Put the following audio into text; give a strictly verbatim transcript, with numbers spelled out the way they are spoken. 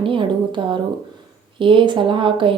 అని అడుగుతారు. ఏ సలహాకైనా.